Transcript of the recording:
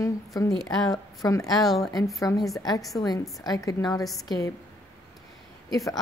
From El and from his excellence I could not escape. If